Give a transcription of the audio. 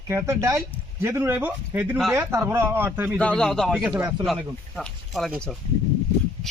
খেতের ডাইল যেদিন উড়াইবো সেদিন উড়ে তারপর অর্থ আমি যাও, যাও, যাও। ঠিক আছে ভাই, আসসালামু আলাইকুম। ওয়ালাইকুম আসসালাম।